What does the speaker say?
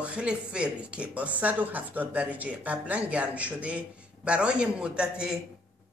داخل فری که با 170 درجه قبلا گرم شده برای مدت.